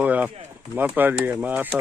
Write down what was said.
હવે માતાજી મા આશા.